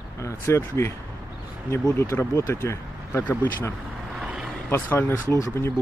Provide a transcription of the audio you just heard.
Церкви не будут работать, как обычно. Пасхальной службы не будет.